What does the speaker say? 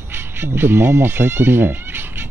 でもまあまあ咲いてるね。